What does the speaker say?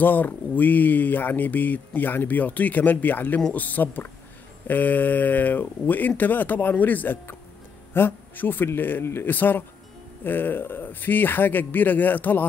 ويعني بيعطيه كمان، بيعلمه الصبر. وانت بقى طبعا ورزقك. ها شوف الإثارة، في حاجة كبيرة طالعة.